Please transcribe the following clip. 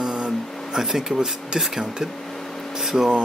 I think it was discounted, so